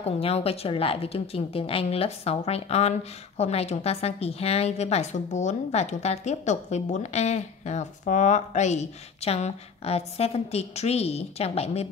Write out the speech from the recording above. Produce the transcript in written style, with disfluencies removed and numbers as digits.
Cùng nhau quay trở lại với chương trình tiếng Anh lớp 6 Right On. Hôm nay chúng ta sang kỳ 2 với bài số 4 và chúng ta tiếp tục với 4A, 4A, trang 73, trang 73.